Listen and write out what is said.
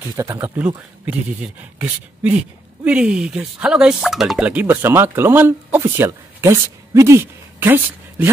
Kita tangkap dulu. Widih, widih, guys, widih, widih, guys. Halo guys, balik lagi bersama Keloman Official. Guys, widih, guys, lihat.